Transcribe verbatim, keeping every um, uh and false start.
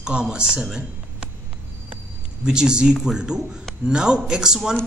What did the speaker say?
comma seven, which is equal to, now x one.